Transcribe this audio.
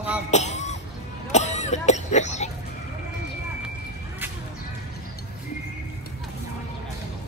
Không.